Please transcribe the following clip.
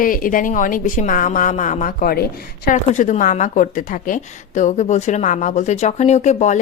ইদানিং অনেক বেশি মা মা মা মা করে, সারাক্ষণ শুধু মা মা করতে থাকে। তো ওকে বলছিল মা মা বলতে, যখনই ওকে বলে।